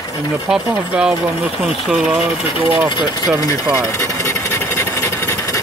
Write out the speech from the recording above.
And the pop-off valve on this one should allow it to go off at 75.